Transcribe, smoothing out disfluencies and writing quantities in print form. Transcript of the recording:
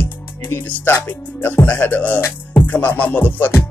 You need to stop it. That's when I had to come out my motherfucking